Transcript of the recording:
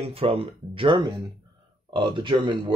From German, the German